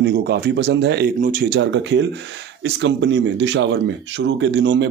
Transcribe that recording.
को काफ़ी पसंद है। 1964 का खेल इस कंपनी में दिशावर में शुरू के दिनों में।